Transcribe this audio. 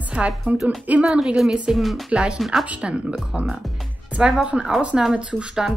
Zeitpunkt und immer in regelmäßigen gleichen Abständen bekomme. 2 Wochen Ausnahmezustand.